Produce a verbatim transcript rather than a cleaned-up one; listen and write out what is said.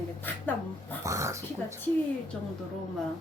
탁 따면 팍 피가 튀일 정도로 막.